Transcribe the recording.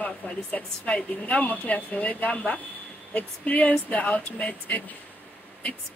Waffe ali satisfied, nga motto yaffe wegamba, "Experience the ultimate."